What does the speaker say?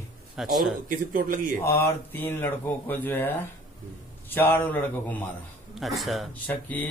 अच्छा। और किसी को चोट लगी है? और 3 लड़कों को जो है, चारों लड़कों को मारा। अच्छा। शकील।